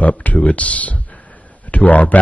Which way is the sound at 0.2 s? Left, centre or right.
Left.